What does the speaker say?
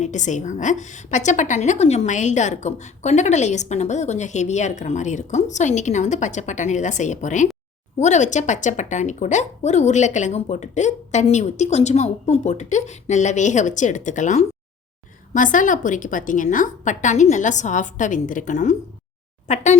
பண்ணிட்டு செய்வாங்க. பச்சை பட்டாணினா கொஞ்சம் மைல்டாக இருக்கும். கொண்டக்கடலை யூஸ் பண்ணும்போது கொஞ்சம் ஹெவியாக இருக்கிற மாதிரி இருக்கும். ஸோ இன்றைக்கி நான் வந்து பச்சை பட்டாணியில் தான் செய்ய போகிறேன். ஊற வச்ச பச்சை பட்டாணி கூட ஒரு உருளைக்கிழங்கும் போட்டுட்டு தண்ணி ஊற்றி கொஞ்சமாக உப்பும் போட்டுட்டு நல்லா வேக வச்சு எடுத்துக்கலாம். மசாலா பூரிக்கு பார்த்திங்கன்னா பட்டாணி நல்லா சாஃப்டாக வெந்திருக்கணும். பட்டாணி.